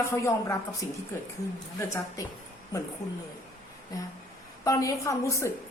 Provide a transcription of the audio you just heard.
เขายอมรับกับสิ่งที่เกิดขึ้น The Justice เหมือนคุณเลย นะตอนนี้ความรู้สึก